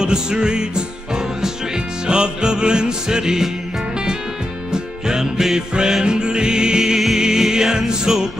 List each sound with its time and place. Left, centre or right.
0.0 s music: centre
4.7 s music: centre